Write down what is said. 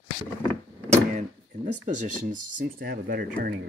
And in this position, it seems to have a better turning